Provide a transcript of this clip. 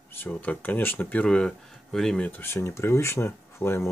Все вот так. Конечно, первое время это все непривычно. Flymo.